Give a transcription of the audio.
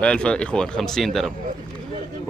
1000 اخوان، 50 درهم.